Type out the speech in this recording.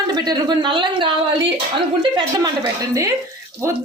మంట పెట్టారు అనుకోండి, నల్లం కావాలి అనుకుంటే పెద్ద మంట పెట్టండి. వద్దు.